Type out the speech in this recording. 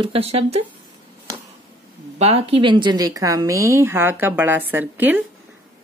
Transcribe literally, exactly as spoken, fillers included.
का शब्द। बा की व्यंजन रेखा में हा का बड़ा सर्किल।